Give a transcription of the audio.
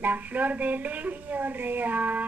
La flor de lirio real.